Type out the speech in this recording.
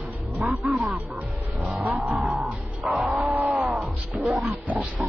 Ne diraj me! Ne diraj me! Skloni prste.